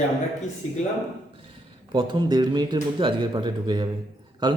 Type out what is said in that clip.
আমরা কি শিখলাম? প্রথম 1.5 মিনিটের মধ্যে আজকের পাঠে ঢুকে যাবে, কারণ।